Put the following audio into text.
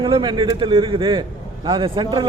என்னிடத்தில் இருக்குது. நான் அதை சென்ட்ரல்.